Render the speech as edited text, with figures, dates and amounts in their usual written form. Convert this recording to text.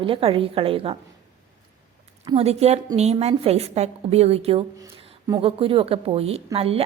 കഴുകിക്കളയുക. Modicare neem and face pack ഉപയോഗിക്കൂ. മുഖക്കുരുവൊക്കെ പോയി നല്ല